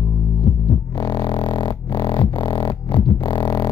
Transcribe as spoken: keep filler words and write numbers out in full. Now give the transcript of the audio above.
(no speech)